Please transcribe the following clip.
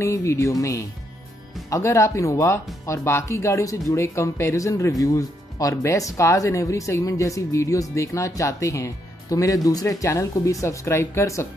नई वीडियो में। अगर आप इनोवा और बाकी गाड़ियों से जुड़े कंपैरिजन रिव्यूज़ और best cars in every segment जैसी वीडियोस देखना चाहते हैं तो मेरे दूसरे चैनल को भी सब्सक्राइब कर सकते।